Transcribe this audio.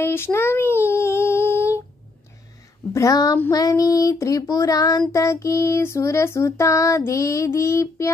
Vaishnavi. బ్రాహ్మణీ త్రిపురాంతకీ సురసుతా Dedeepya.